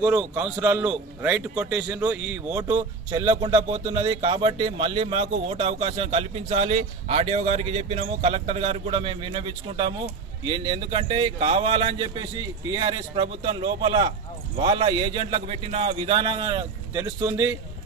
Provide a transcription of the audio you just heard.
ముగ్గురు కౌన్సిలర్లు రైట్ కొట్టేసిండ్రు. ఈ ఓటు చెల్లకుండా పోతున్నది. కాబట్టి మళ్ళీ మాకు ఓటు అవకాశం కల్పించాలి. ఆర్డీఓ గారికి చెప్పినాము, కలెక్టర్ గారికి కూడా మేము విన్నవించుకుంటాము. ఎందుకంటే కావాలని చెప్పేసి టీఆర్ఎస్ ప్రభుత్వం లోపల వాళ్ళ ఏజెంట్లకు పెట్టిన విధానంగా తెలుస్తుంది.